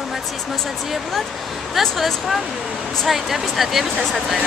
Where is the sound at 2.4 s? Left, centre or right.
Centre.